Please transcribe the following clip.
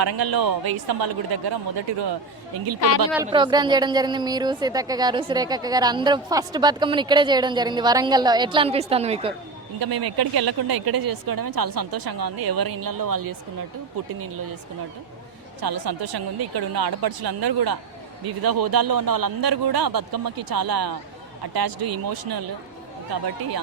వరంగల్లో 1000 స్తంభాల గుడి దగ్గర మొదటి ఎంగిల్ పూల కార్నివాల్ ప్రోగ్రామ్ చేయడం జరిగింది. మీరు, సీతక్క గారు, సురేఖక్క గారు అందరూ ఫస్ట్ బతుకమ్మని ఇక్కడే చేయడం జరిగింది వరంగల్లో. ఎట్లా అనిపిస్తుంది మీకు? ఇంకా మేము ఎక్కడికి వెళ్ళకుండా ఇక్కడే చేసుకోవడమే చాలా సంతోషంగా ఉంది. ఎవరి ఇళ్ళల్లో వాళ్ళు చేసుకున్నట్టు, పుట్టిన ఇళ్ళలో చేసుకున్నట్టు చాలా సంతోషంగా ఉంది. ఇక్కడ ఉన్న ఆడపడుచులందరూ కూడా, వివిధ హోదాల్లో ఉన్న వాళ్ళందరూ కూడా బతుకమ్మకి చాలా అటాచ్డ్, ఇమోషనల్ కాబట్టి.